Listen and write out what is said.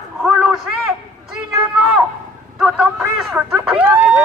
Relogés dignement. D'autant plus que depuis l'arrivée